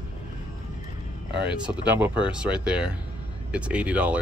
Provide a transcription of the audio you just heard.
All right, so the Dumbo purse right there, it's $80.